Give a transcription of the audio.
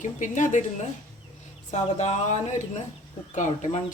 പിന്നെ അതിരുന്ന് സാവധാനം ഇരുന്ന് കുക്കാവട്ടെ.